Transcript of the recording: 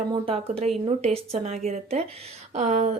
Tomato ಹಾಕಿದ್ರೆ ಇನ್ನೂ taste ಚೆನ್ನಾಗಿರುತ್ತೆ.